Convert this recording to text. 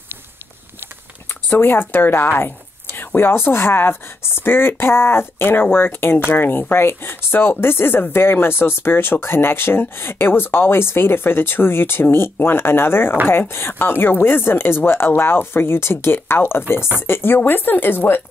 So we have third eye. We also have spirit path, inner work, and journey, right? So this is a very much so spiritual connection. It was always fated for the two of you to meet one another, okay? Your wisdom is what allowed for you to get out of this. Your wisdom is what